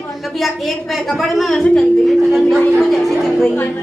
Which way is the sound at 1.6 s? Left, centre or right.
Centre.